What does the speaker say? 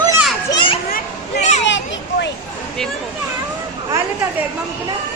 देखो। આ લે, તાર બેગમાં મૂકી.